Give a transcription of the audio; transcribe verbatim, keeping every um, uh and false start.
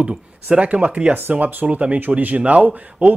Será que é uma criação absolutamente original ou